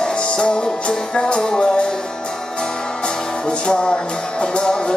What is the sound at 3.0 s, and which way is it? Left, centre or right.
Music, left.